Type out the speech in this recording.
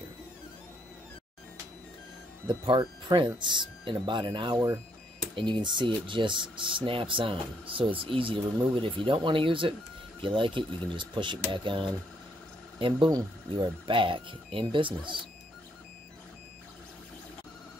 The part prints in about an hour, and you can see it just snaps on. So it's easy to remove it if you don't want to use it. If you like it, you can just push it back on, and boom, you are back in business.